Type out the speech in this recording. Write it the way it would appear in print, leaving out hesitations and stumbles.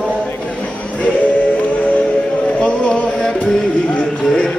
Oh, happy day.